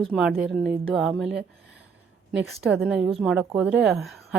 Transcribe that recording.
Use ಮಾಡದೇ ಇದ್ದು ಆಮೇಲೆ ನೆಕ್ಸ್ಟ್ ಅದನ್ನು ಯೂಸ್ ಮಾಡೋಕ್ಕೋದ್ರೆ.